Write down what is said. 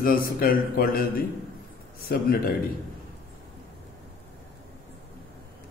Is also called as the subnet ID.